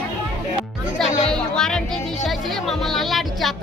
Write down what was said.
ఈ వారంటీ తీసేసి మమ్మల్ని అల్లాడిచ్చేస్తారు.